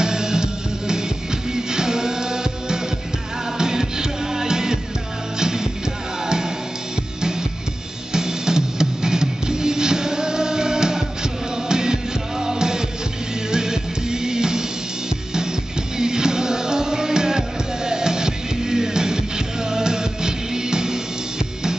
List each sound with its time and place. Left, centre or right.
0.0 s music: centre
8.1 s music: centre
16.0 s music: centre